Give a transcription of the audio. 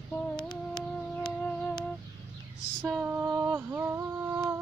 Fa saha.